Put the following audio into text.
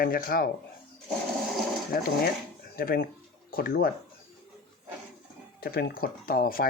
มันจะเข้า แล้วตรงนี้จะเป็นขดลวด จะเป็นขดต่อไฟ